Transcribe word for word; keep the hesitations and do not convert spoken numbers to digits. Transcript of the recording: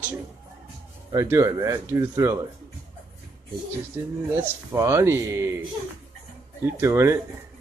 You. All right, do it, man. Do the Thriller. It's just, that's funny. Keep doing it.